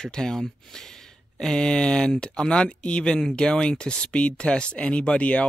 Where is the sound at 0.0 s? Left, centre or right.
Centre.